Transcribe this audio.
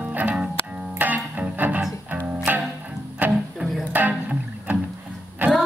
Here we go.